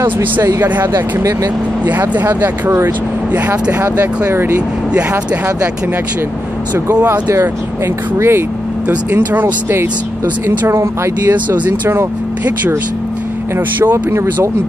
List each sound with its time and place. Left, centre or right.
0.0 s speech: right
0.9 s speech: right
1.9 s speech: right
3.9 s speech: right
4.3 s speech: right
7.1 s speech: right
8.8 s speech: right
13.9 s speech: right